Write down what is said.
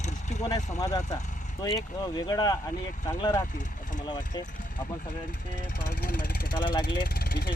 दृष्टिकोन आहे समाजाचा तो एक वेगळा आणि एक चांगला राहतील असं मला वाटते. आपण सगळ्यांचे पागमन माझ्या शेताला लागले. विशेष.